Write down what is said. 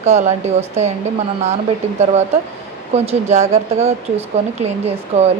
అలాంటివి వస్తాయండి. మనం నానబెట్టిన తర్వాత కొంచెం జాగ్రత్తగా చూసుకొని క్లీన్ చేసుకోవాలి.